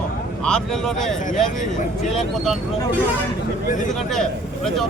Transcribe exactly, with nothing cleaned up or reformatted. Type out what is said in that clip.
ఆరు నెలల్లోనే ఏది చేయలేకపోతున్నారు. ఎందుకంటే ప్రతి ఒక్క.